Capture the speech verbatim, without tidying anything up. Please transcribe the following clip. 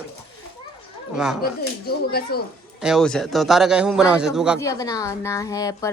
વાહ. બધું જો હોગા સો. એવું છે. તો તારે કઈ શું બનાવે છે તું કાંક? ભુજિયા બનાવના હે. પર.